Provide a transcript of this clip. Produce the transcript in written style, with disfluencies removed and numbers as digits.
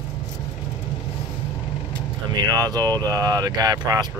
I mean, although the guy Prosper